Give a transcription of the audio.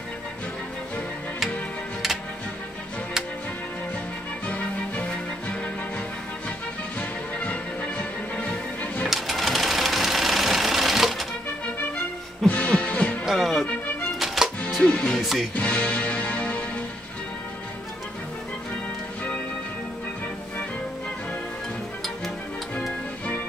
Too easy.